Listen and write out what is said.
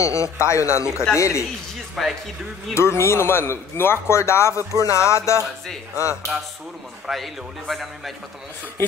Um taio na nuca dele. Ele tá 3 dias, pai, aqui dormindo. Dormindo, mano. Não acordava por nada. Sabe o que fazer? Comprar soro, mano, pra ele, ou levar ele no médico pra tomar um soro.